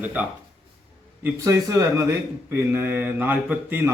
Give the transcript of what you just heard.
കേട്ടോ. Hip size വരുന്നത് പിന്നെ 44.